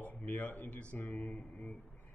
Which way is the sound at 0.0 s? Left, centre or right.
Left.